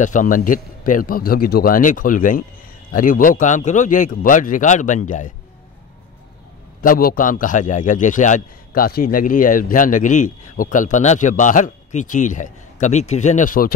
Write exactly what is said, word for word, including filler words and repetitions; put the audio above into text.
संबंधित पेड़ पौधों की दुकानें खुल गई। अरे वो काम करो जो एक वर्ल्ड रिकॉर्ड बन जाए, तब वो काम कहा जाएगा। जैसे आज काशी नगरी, अयोध्या नगरी, वो कल्पना से बाहर की चीज़ है, कभी किसी ने सोचा।